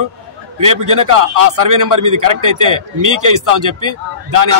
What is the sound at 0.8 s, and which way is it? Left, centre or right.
A man's voice, right.